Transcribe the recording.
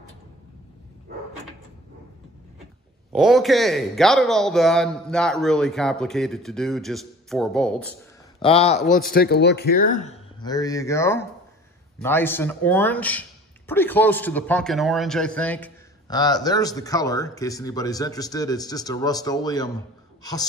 Okay, got it all done. Not really complicated to do, just 4 bolts. Let's take a look here. There you go. Nice and orange. Pretty close to the pumpkin orange, I think. There's the color, in case anybody's interested. It's just a Rust-Oleum Hustle.